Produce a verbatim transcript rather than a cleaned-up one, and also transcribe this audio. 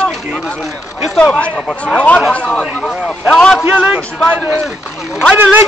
Gegeben sind. Christoph! Herr Ott! Herr Ott, hier links, beide! Beide links!